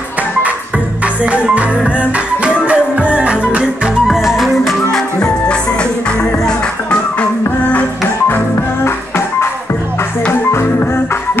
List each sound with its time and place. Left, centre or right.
1.0 s music: right
4.1 s music: centre
4.9 s music: centre
8.8 s music: left